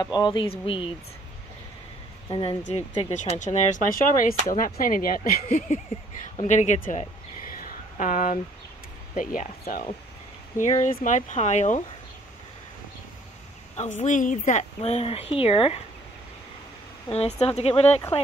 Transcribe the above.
Up all these weeds and then dig the trench. And there's my strawberries, still not planted yet. I'm gonna get to it. But yeah, so here is my pile of weeds that were here. And I still have to get rid of that clay.